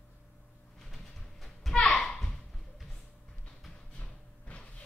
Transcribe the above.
Hey.